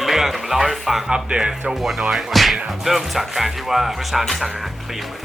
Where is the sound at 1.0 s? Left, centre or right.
Right.